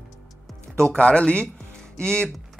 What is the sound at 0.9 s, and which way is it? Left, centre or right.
Speech, left.